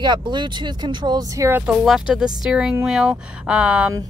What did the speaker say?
You got Bluetooth controls here at the left of the steering wheel.